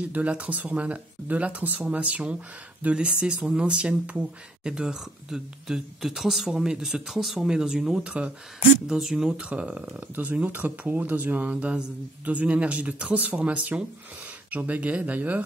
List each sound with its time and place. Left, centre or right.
0.1 s speech: right
4.8 s speech: centre
8.8 s speech: centre
9.4 s speech: right
9.9 s speech: right